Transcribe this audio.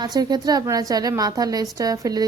মাছের ক্ষেত্রে আপনারা চাইলে মাথা লেজটা ফেলে।